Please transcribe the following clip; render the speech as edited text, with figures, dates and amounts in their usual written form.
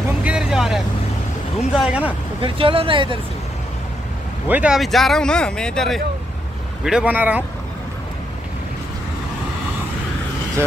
तुम किधर जा रहे हैं? रूम जाएगा ना। तो फिर चलो ना इधर से। वही तो अभी जा रहा हूँ ना मैं, इधर वीडियो बना रहा हूँ।